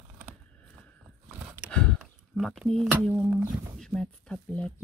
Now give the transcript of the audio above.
Magnesium, Schmerztabletten.